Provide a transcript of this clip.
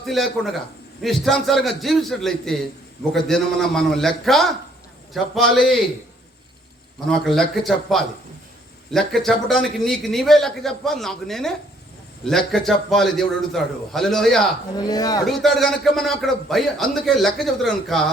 లేకుండా నీ ఇష్టానుసారంగా జీవించినట్లయితే ఒక దినమున మనం లెక్క చెప్పాలి. మనం అక్కడ లెక్క చెప్పాలి. లెక్క చెప్పడానికి నీకు నీవే లెక్క చెప్పాలి, నాకు నేనే లెక్క చెప్పాలి. దేవుడు అడుగుతాడు. హల్లెలూయా. అడుగుతాడు కనుక మనం అక్కడ భయం, అందుకే లెక్క చెబుతాడు కనుక.